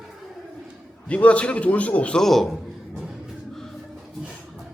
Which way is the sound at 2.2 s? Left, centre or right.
Centre.